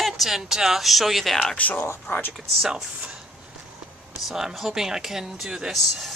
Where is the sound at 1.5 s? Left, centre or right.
Left.